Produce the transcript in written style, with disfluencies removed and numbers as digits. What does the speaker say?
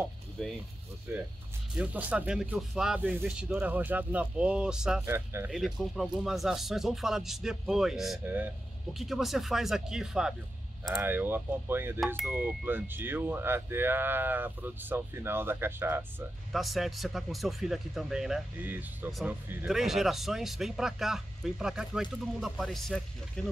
Tudo bem, você? Eu tô sabendo que o Fábio é investidor arrojado na bolsa, ele compra algumas ações, vamos falar disso depois. O que que você faz aqui, Fábio? Ah, eu acompanho desde o plantio até a produção final da cachaça. Tá certo, você tá com seu filho aqui também, né? Isso, tô com meu filho. Três gerações, vem pra cá que vai todo mundo aparecer aqui. Aqui no